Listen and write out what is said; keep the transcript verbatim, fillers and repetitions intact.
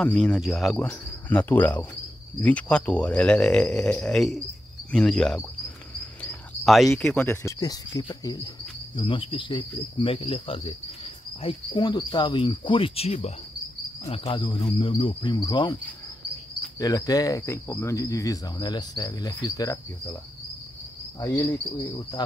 Uma mina de água natural, vinte e quatro horas, ela é, é, é, é mina de água. Aí o que aconteceu? Eu especifiquei para ele, eu não especifiquei para ele como é que ele ia fazer. Aí quando eu estava em Curitiba, na casa do, do meu, meu primo João, ele até tem problema de, de visão, né? Ele é cego, ele é fisioterapeuta lá. Aí ele, eu estava